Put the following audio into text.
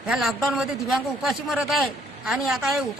या लॉकडाऊनमध्ये दिव्यांग उपाशी मरत आहे आणि आता हे.